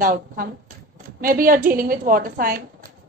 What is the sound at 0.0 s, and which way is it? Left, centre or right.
A woman's voice, right.